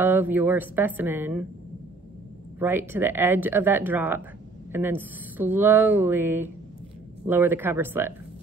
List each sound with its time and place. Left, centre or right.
0.0 s speech: centre
2.6 s speech: centre